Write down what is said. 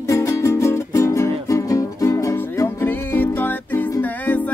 Hoy un grito de tristeza.